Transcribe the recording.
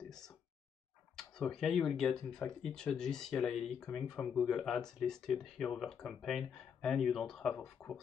this. So here you will get, in fact, each GCLID coming from Google Ads listed here over campaign, and you don't have, of course,